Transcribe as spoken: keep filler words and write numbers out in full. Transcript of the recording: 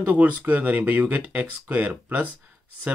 The whole square എന്ന് പറയുമ്പോൾ you get x square plus.